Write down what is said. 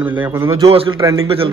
मिल जाएंगे आपको, जो आजकल ट्रेंडिंग पे चल।